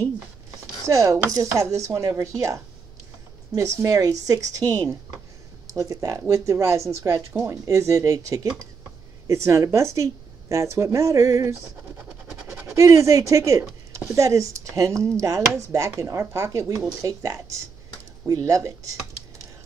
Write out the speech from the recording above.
So we just have this one over here. Miss Mary 16. Look at that with the rise and scratch coin. Is it a ticket? It's not a busty. That's what matters. It is a ticket, but that is $10 back in our pocket. We will take that. We love it.